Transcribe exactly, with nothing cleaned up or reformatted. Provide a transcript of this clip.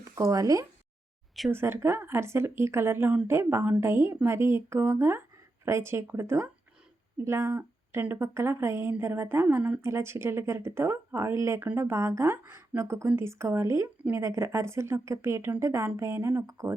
తిప్పుకోవాలి. చూసారుగా, అరిసెలు ఈ కలర్లో ఉంటే బాగుంటాయి. మరీ ఎక్కువగా ఫ్రై చేయకూడదు. ఇలా రెండు పక్కల ఫ్రై అయిన తర్వాత మనం ఇలా చిల్లులు గరిటెతో ఆయిల్ లేకుండా బాగా నొక్కుకుని తీసుకోవాలి. మీ దగ్గర అరిసెలు నొక్కే పీట ఉంటే దానిపైన నొక్కుకోవచ్చు.